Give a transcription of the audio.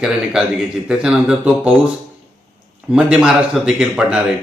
शेतकऱ्यांनी काळजी घ्यायची. त्याच्यानंतर तो पाऊस मध्य महाराष्ट्रात देखील पडणार आहे.